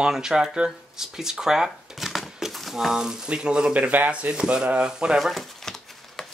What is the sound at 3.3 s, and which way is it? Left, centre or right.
Speech, centre.